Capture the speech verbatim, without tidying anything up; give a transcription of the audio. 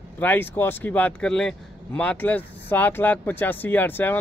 Price cost की बात कर लें, मात्र सात लाख पचासी हज़ार, सेवन।